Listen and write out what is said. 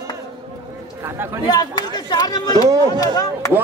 2।